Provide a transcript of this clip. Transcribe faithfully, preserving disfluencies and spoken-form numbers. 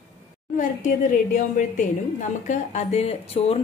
വരട്ടിയത് ready ആകുമ്പോഴത്തേനും നമുക്ക് അത് ചോറിന്റെ